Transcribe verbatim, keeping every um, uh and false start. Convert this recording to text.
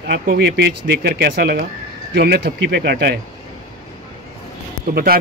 आपको ये पेच देखकर कैसा लगा जो हमने थपकी पे काटा है, तो बता।